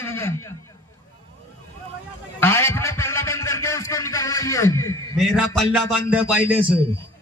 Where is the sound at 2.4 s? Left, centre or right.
Centre.